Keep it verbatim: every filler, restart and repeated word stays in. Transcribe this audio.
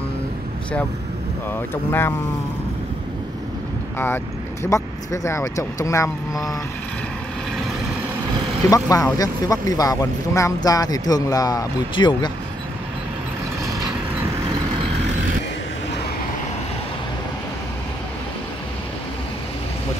Xe ở trong Nam, à, phía Bắc phía ra và trong trong Nam, phía Bắc vào chứ, phía Bắc đi vào, còn phía trong Nam ra thì thường là buổi chiều kìa. Một